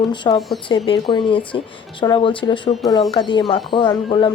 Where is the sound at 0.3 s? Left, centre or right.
Centre.